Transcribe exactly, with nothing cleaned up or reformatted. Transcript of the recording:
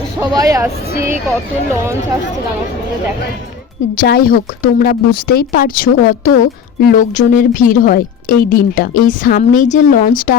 সবাই আসছে, কত লঞ্চ আসছে, দাঁড়াও তোমাদের দেখাই। যাই হোক, তোমরা বুঝতেই পারছো কত লোকজনের ভিড় হয় এই দিনটা। এই সামনেই যে লঞ্চটা।